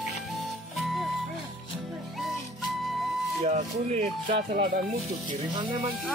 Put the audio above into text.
Ya, kuli da seladan mutu kiri hane man.